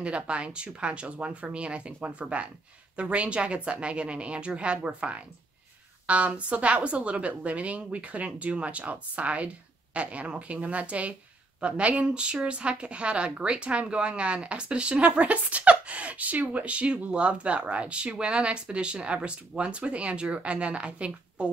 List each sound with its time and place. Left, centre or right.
0.0 s a woman's voice: right